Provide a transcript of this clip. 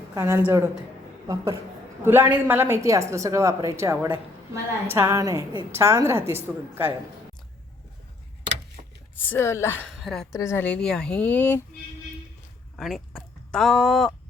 कानाला जड होते. वापर तुला आणि मला माहिती आहे, असलं सगळं वापरायची आवड आहे. मला आहे. छान आहे, छान राहतेस तू कायम. चला, रात्र झालेली आहे आणि आत्ता.